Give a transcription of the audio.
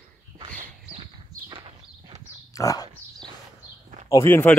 Ah. Auf jeden Fall.